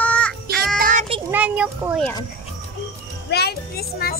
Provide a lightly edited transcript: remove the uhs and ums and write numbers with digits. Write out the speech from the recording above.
Tito, tignan niyo po yan. Merry Christmas.